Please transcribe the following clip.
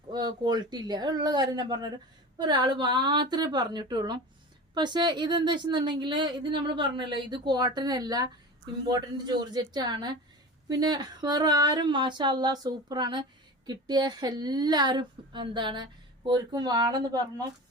Quality ഇല്ല. ഉള്ള കാര്യം ഞാൻ പറഞ്ഞത് ഒരാൾ മാത്രമേ പറഞ്ഞിട്ടുള്ളൂ. പക്ഷേ ഇതെന്താ വെച്ചിട്ടുണ്ടെങ്കിൽ ഇത് നമ്മൾ പറഞ്ഞല്ലോ, ഇത് കോട്ടൺ അല്ല, ഇമ്പോർട്ടന്റ് ജോർജറ്റ് ആണ്. പിന്നെ വേറെ ആരും മാഷാ അല്ലാ സൂപ്പറാണ്. കിട്ടിയ എല്ലാവരും എന്താണ് ഓർക്കും വേണമെന്ന് പറഞ്ഞു.